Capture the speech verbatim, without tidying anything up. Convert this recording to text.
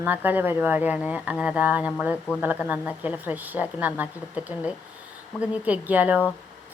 നന്നാക്കാനുള്ള പരിപാടിയാണ്. അങ്ങനെ അതാ നമ്മൾ കൂന്തളൊക്കെ നന്നാക്കി നല്ല ഫ്രഷാക്കി നന്നാക്കി എടുത്തിട്ടുണ്ട്. നമുക്ക് ഇനി കെഗ്ഗിയാലോ.